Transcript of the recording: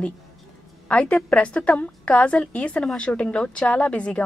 అయితే ప్రస్తుతం కాజల్ ఈ సినిమా షూటింగ్లో చాలా బిజీగా.